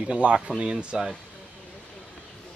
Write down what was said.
You can lock from the inside.